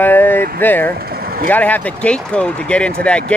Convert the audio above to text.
Right there. You got to have the gate code to get into that gate.